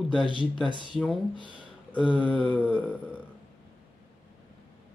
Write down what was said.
D'agitation.